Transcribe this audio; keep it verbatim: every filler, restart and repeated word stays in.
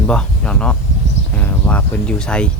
บ่พี่น้องเนาะเอ่อว่าเพิ่นอยู่ไส